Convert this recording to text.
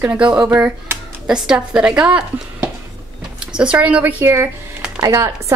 Gonna go over the stuff that I got. So starting over here, I got